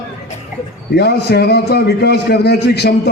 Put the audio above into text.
या शहराचा विकास करण्याची क्षमता.